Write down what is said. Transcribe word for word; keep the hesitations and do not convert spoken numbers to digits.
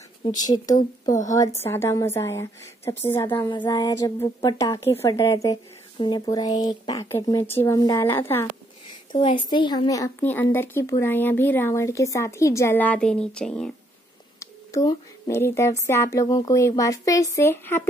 मुझे तो बहुत ज़्यादा मज़ा आया। सबसे ज़्यादा मज़ा आया जब वो पटाखे फट रहे थे। हमने पूरा एक पैकेट मिर्ची बम डाला था। तो ऐसे ही हमें अपनी अंदर की बुराइयां भी रावण के साथ ही जला देनी चाहिए। तो मेरी तरफ से आप लोगों को एक बार फिर से हैप्पी।